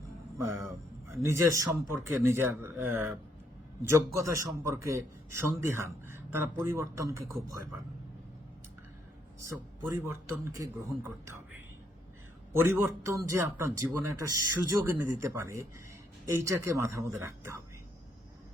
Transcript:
নিজের সম্পর্কে, নিজের যোগ্যতা সম্পর্কে সন্দিহান, তারা পরিবর্তনকে খুব ভয় পান। সো পরিবর্তনকে গ্রহণ করতে হবে। পরিবর্তন যে আপনার জীবনে একটা সুযোগ এনে দিতে পারে, এইটাকে মাথার মধ্যে রাখতে হবে।